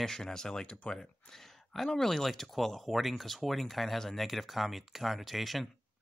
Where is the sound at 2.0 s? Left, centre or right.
Centre.